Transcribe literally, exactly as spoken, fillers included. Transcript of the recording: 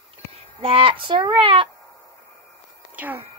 That's a wrap.